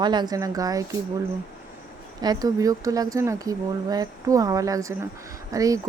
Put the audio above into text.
লাগছে না গায়ে, কি বলবো, এত বিরক্ত লাগছে না কি বলবো, একটু হাওয়া লাগছে না। আর এই।